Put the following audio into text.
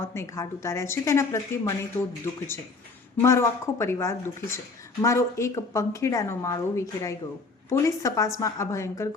મોતને ઘાટ ઉતાર્યા છે તેના પ્રત્યે મને તો દુઃખ છે. મારો આખો પરિવાર દુઃખી છે. મારો એક પંખીડાનો માળો વિખેરાઈ ગયો. પોલીસ તપાસમાં આ ભયંકર.